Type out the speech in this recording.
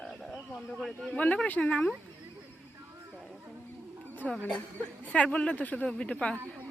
বন্ধ করে দিয়ে। বন্ধ করিস না, নামও কিছু হবে না। স্যার বললো তো শুধু ভিডিও।